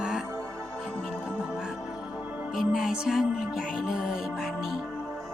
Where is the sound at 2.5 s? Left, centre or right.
Centre.